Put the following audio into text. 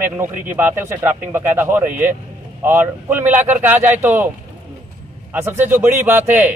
एक नौकरी की बात है, उसे ड्राफ्टिंग बाकायदा हो रही है। और कुल मिलाकर कहा जाए तो सबसे जो बड़ी बात है।